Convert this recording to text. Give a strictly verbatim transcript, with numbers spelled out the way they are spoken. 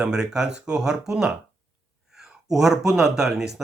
Американського гарпуна. У гарпуна дальність.